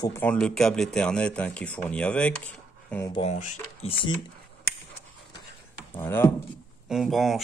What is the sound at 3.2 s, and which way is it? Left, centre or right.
Speech, left.